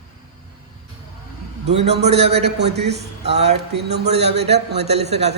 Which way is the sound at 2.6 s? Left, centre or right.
Right.